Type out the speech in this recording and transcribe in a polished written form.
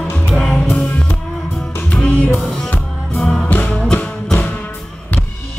Piros alma.